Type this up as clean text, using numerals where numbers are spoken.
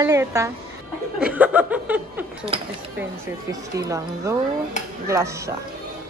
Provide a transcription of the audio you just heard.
Maleta. Soap dispenser, 50 lang though. Glass siya.